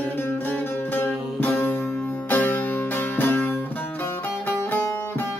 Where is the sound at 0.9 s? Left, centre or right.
Left.